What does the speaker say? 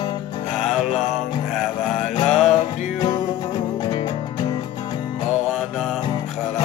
How long have I loved you? Mohanam.